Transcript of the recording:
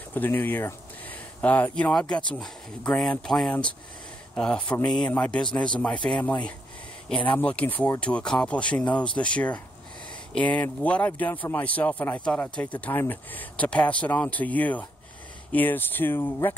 For the new year. You know, I've got some grand plans for me and my business and my family, and I'm looking forward to accomplishing those this year. And what I've done for myself, and I thought I'd take the time to pass it on to you, is to